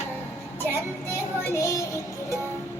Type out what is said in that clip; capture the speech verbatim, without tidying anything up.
জানতে হলে ইকরা।